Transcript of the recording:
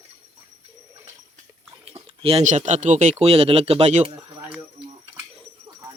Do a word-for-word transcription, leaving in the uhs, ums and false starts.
Yan, shout out ko kay Kuya, gadalag kabayo.